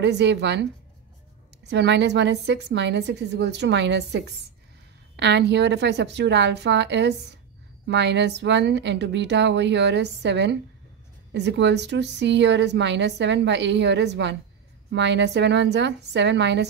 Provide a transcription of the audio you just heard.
Is a 1? 7 minus 1 is 6, minus 6 is equals to minus 6. And here if I substitute, alpha is minus 1 into beta over here is 7 is equals to c here is minus 7 by a here is 1. Minus 7 ones are 7 minus